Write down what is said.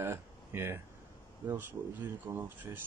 Yeah. What else? What was gone off chest?